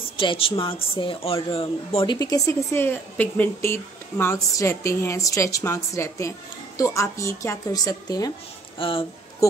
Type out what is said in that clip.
stretch marks है और body पे कैसे कैसे पिगमेंटेड मार्क्स रहते हैं, स्ट्रेच मार्क्स रहते हैं, तो आप ये क्या कर सकते हैं,